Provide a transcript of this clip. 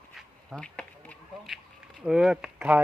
ฮะ เออถ่าย